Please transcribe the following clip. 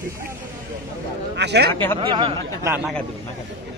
আসে। নাকে হাত দিয়ে না, না, নাকে দিবেন, নাকে।